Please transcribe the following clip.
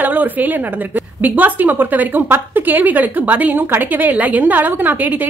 அளவுல ஒரு ஃபெயிலியர் நடந்திருக்கு. பிக் பாஸ் டீமை பொறுத்த வரைக்கும் 10 கேள்விகளுக்கு பதில் இன்னும் கிடைக்கவே இல்லை. எந்த அளவுக்கு நான் தேடி தேடி